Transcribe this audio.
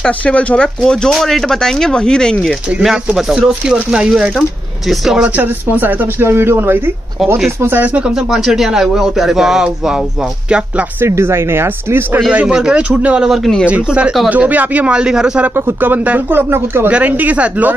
Trustable shop है, को जो रेट बताएंगे वही देंगे। मैं आपको बताऊं, सिरोस्की वर्क में आई हुई आइटम, इसका बड़ा अच्छा रिस्पांस आया था, पिछली बार वीडियो बनवाई थी, बहुत रिस्पांस आया इसमें, कम से कम 5-6 डिजाइन आए हुए हैं और प्यारे प्यारे। वाह वाह वाह, क्या क्लासिक डिजाइन है यार। स्लीव्स का ये जो वर्क है छूटने वाला वर्क नहीं है, बिल्कुल पक्का वर्क। जो भी आप ये माल दिखा रहे हो सर आपका खुद का बनता है, बिल्कुल अपना खुद का गारंटी के साथ। लोग।